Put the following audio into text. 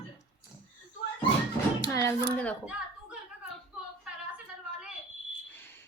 আর একজনকে দেখো।